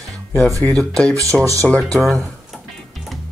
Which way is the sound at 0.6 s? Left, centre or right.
Left.